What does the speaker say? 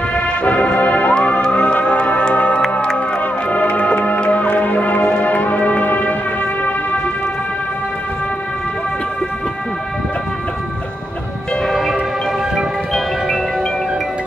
(no speech)